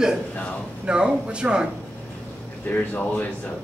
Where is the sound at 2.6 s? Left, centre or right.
Left.